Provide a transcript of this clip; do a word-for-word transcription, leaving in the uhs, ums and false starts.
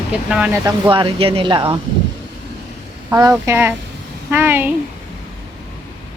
Cute naman itong gwardiya nila, oh. Hello, cat. Hi.